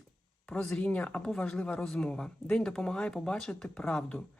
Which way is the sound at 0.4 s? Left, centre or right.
Centre.